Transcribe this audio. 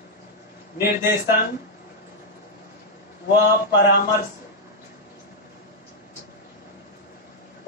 निर्देशन व परामर्श।